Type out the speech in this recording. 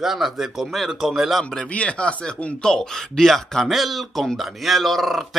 Ganas de comer con el hambre vieja se juntó Díaz Canel con Daniel Ortega.